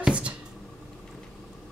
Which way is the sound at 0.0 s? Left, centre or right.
Centre.